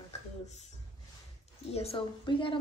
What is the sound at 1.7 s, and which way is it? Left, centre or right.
Speech, centre.